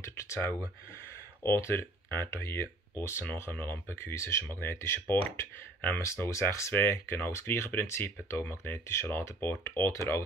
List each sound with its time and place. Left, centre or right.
0.0 s speech: left